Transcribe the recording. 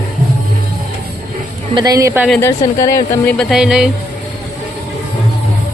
બધાને પાગળ દર્શન કરે તમને બધાને.